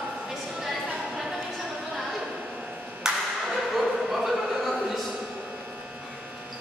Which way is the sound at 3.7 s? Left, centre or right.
Centre.